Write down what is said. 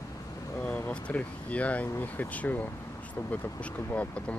Во-вторых, я не хочу, чтобы эта пушка была, потому